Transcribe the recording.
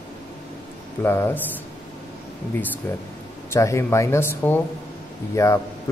Plus b square, चाहे minus हो या।